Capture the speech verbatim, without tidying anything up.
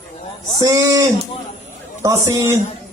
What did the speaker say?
สี่ ต่อสี่